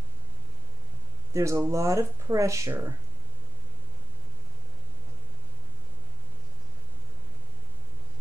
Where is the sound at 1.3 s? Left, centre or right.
Right.